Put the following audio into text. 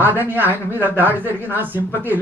కాదని ఆయన మీద దాడి జరిగిన సింపతి.